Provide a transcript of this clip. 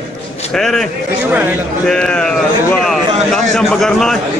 خیر ہے؟ تے وہ کم شم پہ کرنا ہے؟